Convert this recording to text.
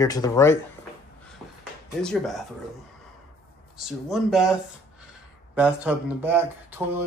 Here to the right is your bathroom. So your one bath, bathtub in the back, toilet.